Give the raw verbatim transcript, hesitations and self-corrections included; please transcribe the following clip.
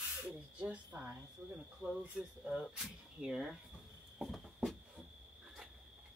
It is just fine. So we're gonna close this up here.